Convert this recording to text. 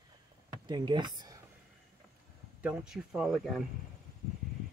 Dingus. Don't you fall again.